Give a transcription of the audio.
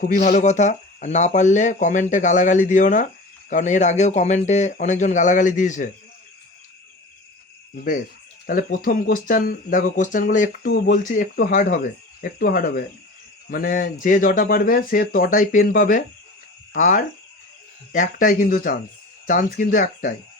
খুবই ভালো কথা। আর না পারলে কমেন্টে গালাগালি দিও না, কারণ এর আগেও কমেন্টে অনেকজন গালাগালি দিয়েছে। বেশ, তাহলে প্রথম কোশ্চেন দেখো, কোশ্চেনগুলো একটু বলছি, একটু হার্ড হবে, একটু হার্ড হবে, মানে যে যটা পারবে সে তটাই পেন পাবে। আর একটাই কিন্তু চান্স, চান্স কিন্তু একটাই।